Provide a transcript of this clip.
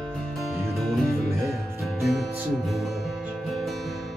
You don't even have to do too much.